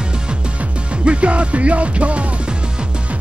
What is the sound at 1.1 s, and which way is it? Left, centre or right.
Music, right.